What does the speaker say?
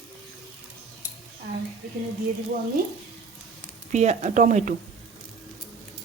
আর এখানে দিয়ে দিব আমি টমেটো।